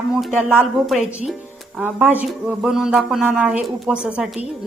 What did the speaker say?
मोठ्या लाल भोपळ्याची भाजी बनवून दाखवणार आहे उपवासासाठी.